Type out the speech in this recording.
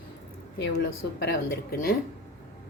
எவ்வளோ சூப்பராக வந்திருக்குன்னு.